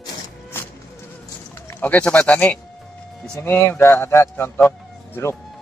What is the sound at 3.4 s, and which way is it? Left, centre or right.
A man's voice, left.